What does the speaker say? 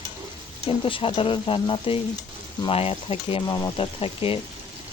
কিন্তু সাধারণ রান্নাতেই মায়া থাকে, মমতা থাকে।